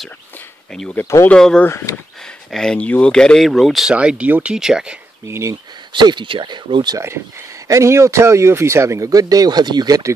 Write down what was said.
And you will get pulled over, and you will get a roadside DOT check, meaning safety check, roadside. And he'll tell you if he's having a good day, whether you get to